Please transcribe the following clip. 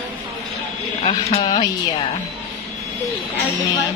Oh iya. Ini.